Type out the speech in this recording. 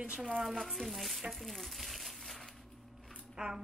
Siya ma-maximize kasi nga.